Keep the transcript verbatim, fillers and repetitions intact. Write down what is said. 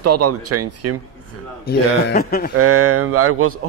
Totally changed him. Yeah. And I was,